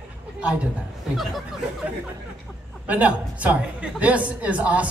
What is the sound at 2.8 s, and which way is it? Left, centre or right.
Speech, centre.